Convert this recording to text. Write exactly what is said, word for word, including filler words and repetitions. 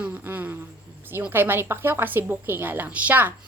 Mm-mm. Yung kay Manny Pacquiao kasi booking nga lang siya.